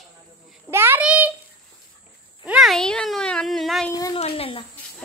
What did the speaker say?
Daddy, நான் இவன் அண்ணன், நான் இவன் அண்ணன் தான்.